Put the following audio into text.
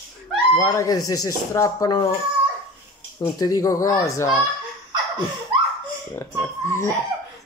Guarda che se si strappano non ti dico cosa.